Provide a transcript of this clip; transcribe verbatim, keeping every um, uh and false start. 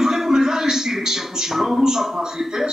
Βλέπω μεγάλη στήριξη από συλλόγους, από αθλητές.